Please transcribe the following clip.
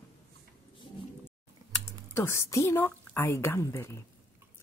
Tostino ai gamberi.